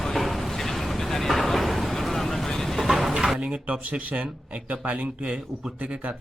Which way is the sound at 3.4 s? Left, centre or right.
Right.